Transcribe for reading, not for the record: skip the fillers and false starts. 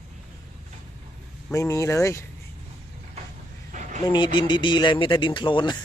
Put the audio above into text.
ไม่มีเลย ไม่มีดินดีๆเลย มีแต่ดินโคลน